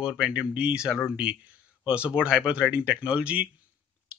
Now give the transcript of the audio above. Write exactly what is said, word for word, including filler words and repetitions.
Pentium D, Celeron D, uh, support hyper-threading technology.